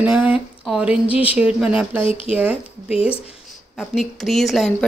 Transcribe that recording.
मैंने orangey shade मैंने apply किया है बेस अपनी क्रीज लाइन पर।